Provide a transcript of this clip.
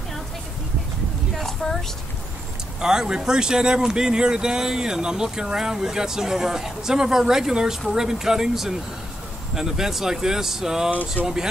I'll take a few pictures of you guys first. All right, we appreciate everyone being here today, and I'm looking around. We've got some of our regulars for ribbon cuttings and events like this. So on behalf